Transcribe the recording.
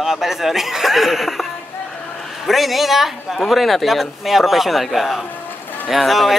Nga pala, sorry. Burahin na yun, ha? Buburahin natin yan. Professional ka. Ayan, So,